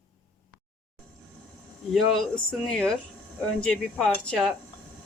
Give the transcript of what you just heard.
Yağ ısınıyor. Önce bir parça.